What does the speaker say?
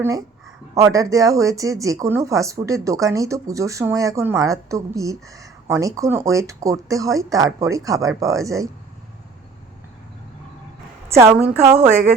Order দেওয়া হয়েছে। যে কোনো ফাস্টফুডের দোকানেই তো পুজোর সময় এখন মারাত্মক ভিড়, অনেকক্ষণ ওয়েট করতে হয়, তারপরে খাবার পাওয়া যায়। চাউমিন খাওয়া হয়ে গেছে।